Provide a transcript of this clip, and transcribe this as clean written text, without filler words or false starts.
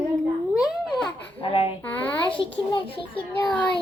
แม่ อะไร ชิคกินหน่อยชิคกินหน่อย